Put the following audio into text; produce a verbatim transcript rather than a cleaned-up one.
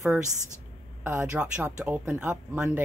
First uh, drop shop to open up Monday.